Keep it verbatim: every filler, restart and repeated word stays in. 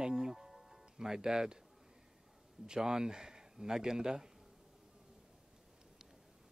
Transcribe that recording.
Nnyo. My dad, John Nagenda.